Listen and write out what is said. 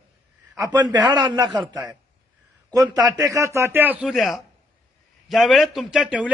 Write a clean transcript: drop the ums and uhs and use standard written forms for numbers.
आपण बेहाड अण्णा करताय. कोण ताटे का चाटे असू द्या, ज्यावेळेस तुमच्या ठेवल्या.